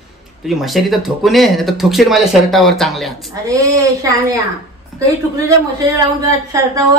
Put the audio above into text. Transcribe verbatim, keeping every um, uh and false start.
तुझी मशारी तर थोकू नये, नाही तर थोकशील माझ्या शर्टावर चांगल्या. अरे शाण्या, काही चुकलेल्या मसाले लावून त्या शर्टावर.